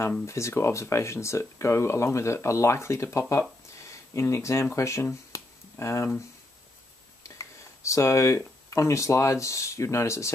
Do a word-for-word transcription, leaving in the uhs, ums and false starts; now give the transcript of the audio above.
Um, physical observations that go along with it are likely to pop up in an exam question. Um, so on your slides, you'd notice it